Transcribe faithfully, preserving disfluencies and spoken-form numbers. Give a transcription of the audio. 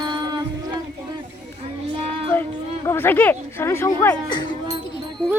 Go basake, sarang songkhai.